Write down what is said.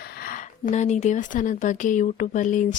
ನಾನು ಈ ದೇವಸ್ಥಾನದ ಬಗ್ಗೆ ಯೂಟ್ಯೂಬಲ್ಲಿ.